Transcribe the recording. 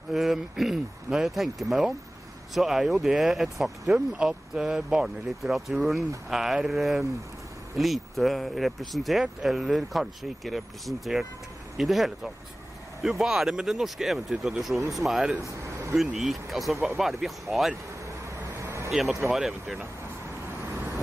Når jeg tenker meg om, så er jo det et faktum at barnelitteraturen er lite representert, eller kanskje ikke representert i det hele tatt. Du, hva er det med den norske eventyrtradisjonen som er unik? Altså, hva er det vi har, i og med at vi har eventyrene?